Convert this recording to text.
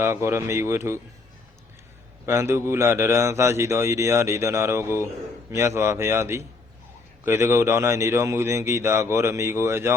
ဂေါတမီဝတ္ထု ပန္တုကုလတရံ အစရှိသော ဤတရားဒေသနာတော်ကို မြတ်စွာဘုရားသည် ဂိဇ္ဈကုဋ်တောင်၌ နေတော်မူစဉ် ကိသာဂေါတမီကို အကြောင်